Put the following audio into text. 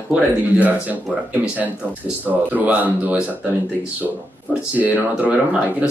Ancora e di migliorarsi ancora. Io mi sento che sto trovando esattamente chi sono. Forse non lo troverò mai, chi lo